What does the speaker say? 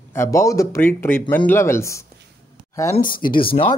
above the pre-treatment levels. Hence, it is not